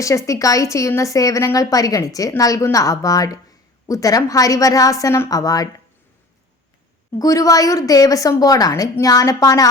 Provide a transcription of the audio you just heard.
പ്രശസ്തിക്കായി ചെയ്യുന്ന സേവനങ്ങൾ പരിഗണിച്ച് നൽകുന്ന അവാർഡ്? ഉത്തരം ഹരിവരാസനം അവാർഡ്. ഗുരുവായൂർ ദേവസ്വം ബോർഡാണ് ജ്ഞാനപ്പാന.